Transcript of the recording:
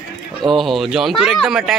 ओहो, जौनपुर एकदम अटैक।